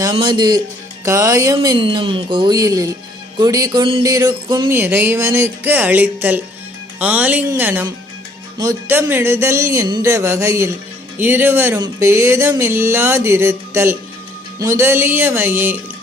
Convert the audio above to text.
நமது காயம் என்னும் கோயிலில் குடிகொண்டிருக்கும் இறைவனுக்கு அளித்தல், ஆலிங்கனம், முத்தமிடுதல் என்ற வகையில் இருவரும் பேதமில்லாதிருத்தல் முதலியவையே.